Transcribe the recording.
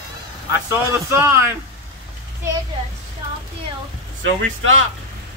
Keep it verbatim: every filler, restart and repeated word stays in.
I saw the sign. Santa, stop you. So we stopped.